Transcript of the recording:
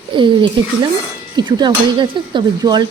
রেখেছিলাম, কিছুটা হয়ে গেছে, তবে জল।